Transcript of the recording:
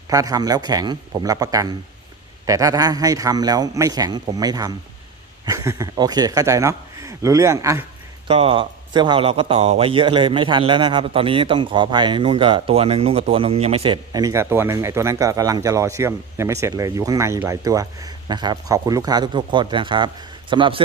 ถ้าทำแล้วแข็งผมรับประกัน แต่ถ้าให้ทำแล้วไม่แข็งผมไม่ทำ โอเค เข้าใจเนาะรู้เรื่องอ่ะก็เสื้อผ้าเราก็ต่อไว้เยอะเลยไม่ทันแล้วนะครับ ตอนนี้ต้องขออภัยนู่นก็ตัวหนึ่งนู่นก็ตัวหนึ่งยังไม่เสร็จไอ้นี่ก็ตัวหนึ่งไอ้ตัวนั้นก็กำลังจะรอเชื่อมยังไม่เสร็จเลยอยู่ข้างในอีกหลายตัวนะครับ ขอบคุณลูกค้าทุกๆคนนะครับสำหรับเสื้อ